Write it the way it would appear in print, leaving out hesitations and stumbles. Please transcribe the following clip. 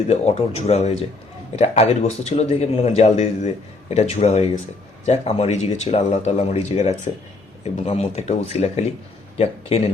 দিতে অটোর ঝুরা হয়ে যায়। এটা আগের গোস্ত ছিল দেখে মনে করেন জাল দিয়ে দিতে এটা ঝুরা হয়ে গেছে। যাক, আমার রিজিকে ছিল, আল্লাহ তাআলা আমার রিজিকে রাখছে এবং আম্মু তো একটা উসিলা খালি। যাক, খেয়ে নিন।